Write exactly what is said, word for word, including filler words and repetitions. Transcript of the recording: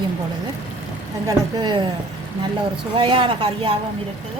பொழுது எங்களுக்கு நல்ல ஒரு சுவையான கறியாகவும் இருக்குது.